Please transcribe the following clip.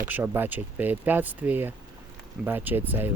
Якщо бачить препятствие, бачить цей.